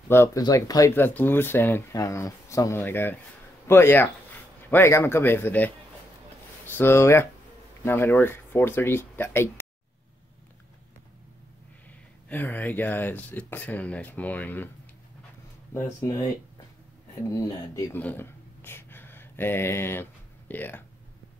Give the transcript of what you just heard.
Well, there's like a pipe that's loose and I don't know, something like that. But yeah. Well, I got my cup for the day. So yeah. Now I'm headed to work, 4:30 to 8. Alright guys, it's the next morning. Last night, I did not do much. And yeah.